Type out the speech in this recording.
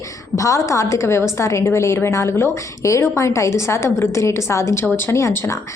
భారత ఆర్థిక వ్యవస్థ 2024లో 7.5% వృద్ధి రేటు సాధించవచ్చని అంచనా.